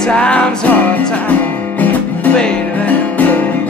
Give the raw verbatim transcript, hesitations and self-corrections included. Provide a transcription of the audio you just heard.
Times, hard times, faded and blurry.